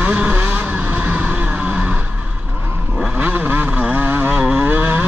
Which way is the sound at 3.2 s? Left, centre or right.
Right.